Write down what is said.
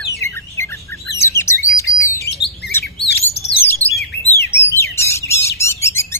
(no speech)